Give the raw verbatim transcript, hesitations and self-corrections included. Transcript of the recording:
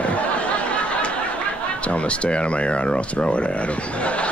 Tell him to stay out of my yard or I'll throw it at him.